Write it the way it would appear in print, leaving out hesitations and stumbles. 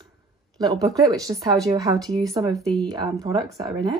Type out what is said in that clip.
Little booklet which just tells you how to use some of the products that are in it.